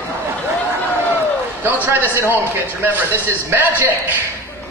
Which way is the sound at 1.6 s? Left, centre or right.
Right.